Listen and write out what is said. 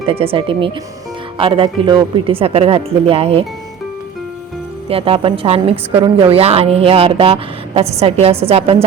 त्याच्यासाठी मी अर्धा किलो पिठी साखर घातलेली आहे. ते आता आपण छान मिक्स करून घेऊया आणि हे अर्धा तासासाठी असंच आपण.